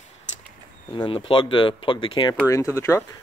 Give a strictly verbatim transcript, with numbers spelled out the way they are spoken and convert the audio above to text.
And then the plug to plug the camper into the truck.